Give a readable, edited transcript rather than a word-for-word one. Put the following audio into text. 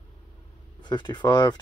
55.